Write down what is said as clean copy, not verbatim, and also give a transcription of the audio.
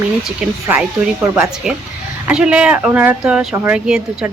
Mini chicken fry তৈরি করবো আজকে। আসলে ওনারা তো শহরে গিয়ে 2-4